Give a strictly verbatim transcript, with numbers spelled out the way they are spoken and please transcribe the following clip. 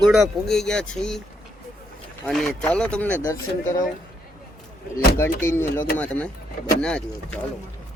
ભગુડા પૂગી ગયા છીએ અને ચાલો તમને દર્શન કરાવું, એટલે કન્ટિન્યુ વ્લોગમાં તમે બનાવ્યો. ચાલો.